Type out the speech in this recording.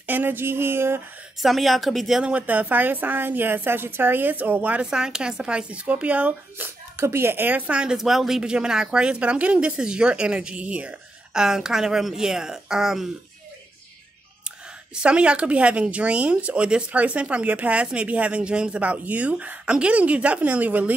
Energy here. Some of y'all could be dealing with the fire sign, yeah, Sagittarius, or water sign, Cancer, Pisces, Scorpio. Could be an air sign as well, Libra, Gemini, Aquarius. But I'm getting this is your energy here. Some of y'all could be having dreams, or this person from your past may be having dreams about you. I'm getting you definitely release.